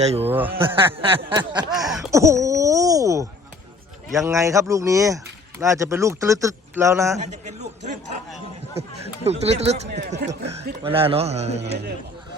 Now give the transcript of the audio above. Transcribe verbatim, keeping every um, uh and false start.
อยู่ โอ้โห ยังไงครับลูกนี้ น่าจะเป็นลูกตรึดๆแล้วนะฮะ จะเป็นลูกทรึด ลูกตรึดๆมาน่าเนาะเออ